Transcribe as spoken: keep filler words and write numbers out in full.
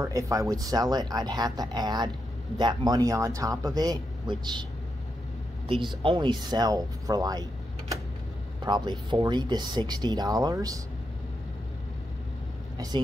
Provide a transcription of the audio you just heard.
If I would sell it, I'd have to add that money on top of it, which these only sell for like probably forty to sixty dollars. I seen.